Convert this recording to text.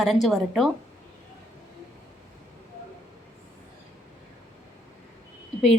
கரைஞ்சி வரட்டும். இப்போ.